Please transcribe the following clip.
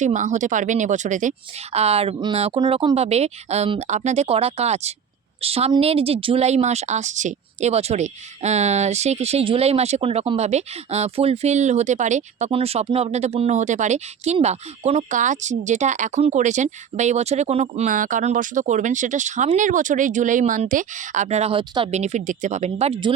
মা হতে পারবেন এবছরেতে। আর কোনো রকমভাবে আপনাদের করা কাজ সামনের যে জুলাই মাস আসছে এবছরে, সেই জুলাই মাসে কোনো রকমভাবে ফুলফিল হতে পারে বা কোনো স্বপ্ন আপনাদের পূর্ণ হতে পারে, কিংবা কোনো কাজ যেটা এখন করেছেন বা এবছরে কোনো কারণবশত করবেন, সেটা সামনের বছরে জুলাই মান্থে আপনারা হয়তো তার বেনিফিট দেখতে পাবেন। বাট জুলাই।